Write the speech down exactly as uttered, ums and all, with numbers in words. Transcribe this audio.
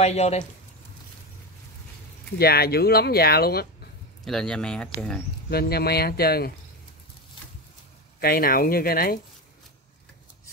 Quay vô đi. Già dữ lắm, già luôn á. Lên da me hết trơn rồi. Lên da me hết trơn. Cây nào cũng như cây nấy.